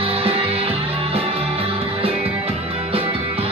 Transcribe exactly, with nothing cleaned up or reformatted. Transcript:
(no speech)